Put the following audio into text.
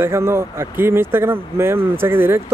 Dejando aquí mi Instagram, me mensaje directo.